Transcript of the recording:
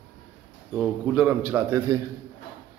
तो कूलर हम चलाते थे।